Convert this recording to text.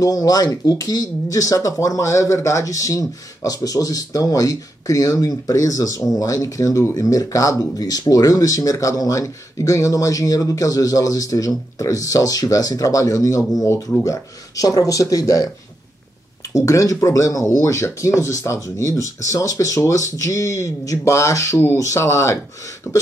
Online, o que de certa forma é verdade, sim. As pessoas estão aí criando empresas online, criando mercado, explorando esse mercado online e ganhando mais dinheiro do que às vezes elas estejam, se elas estivessem trabalhando em algum outro lugar. Só para você ter ideia. O grande problema hoje aqui nos Estados Unidos são as pessoas de baixo salário. Então,